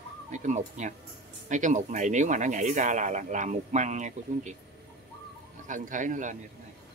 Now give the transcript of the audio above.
Mấy cái mục nha, mấy cái mục này nếu mà nó nhảy ra là mục măng nha cô chú anh chị. Thân thế nó lên như thế này.